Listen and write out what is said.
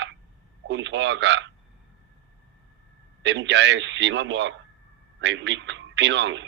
คุณพ่อกะเต็มใจสิมาบอกให้พี่น้อง